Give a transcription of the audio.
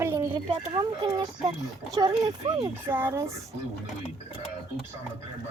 Блин, ребята, вам, конечно, чорний фоник зараз. Впливу не вийде. Тут саме треба.